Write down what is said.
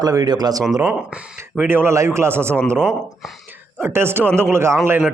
Video class வந்துடும். வீடியோவில் live classes வந்துடும். டெஸ்ட்டு வந்து உங்களுக்கு ஆன்லைனில்.